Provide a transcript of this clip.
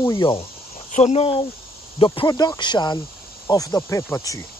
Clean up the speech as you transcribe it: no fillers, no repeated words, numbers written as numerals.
So now, the production of the pepper tree.